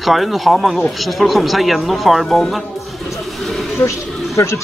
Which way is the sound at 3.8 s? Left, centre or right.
Left.